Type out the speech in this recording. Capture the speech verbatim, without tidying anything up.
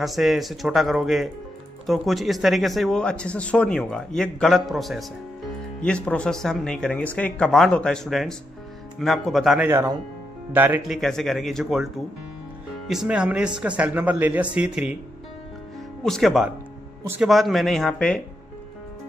से इसे छोटा करोगे तो कुछ इस तरीके से वो अच्छे से शो नहीं होगा। ये गलत प्रोसेस है, ये इस प्रोसेस से हम नहीं करेंगे। इसका एक कमांड होता है स्टूडेंट्स, मैं आपको बताने जा रहा हूँ डायरेक्टली कैसे करेंगे। Is equal to, इसमें हमने इसका सेल नंबर ले लिया सी थ्री। उसके बाद उसके बाद मैंने यहाँ पे।